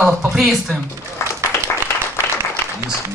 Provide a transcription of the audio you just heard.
Поприветствуем. Если.